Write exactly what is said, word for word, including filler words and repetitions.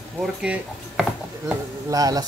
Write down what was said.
Porque la, la